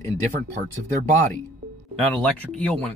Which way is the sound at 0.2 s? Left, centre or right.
Right.